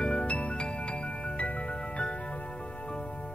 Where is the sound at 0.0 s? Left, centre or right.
Left.